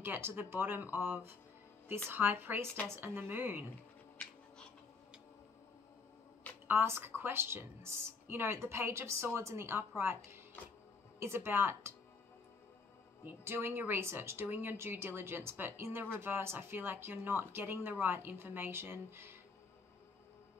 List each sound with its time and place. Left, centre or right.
0.0 s a woman's voice: right
4.2 s a sound: centre
6.7 s a woman's voice: right
13.2 s a woman's voice: right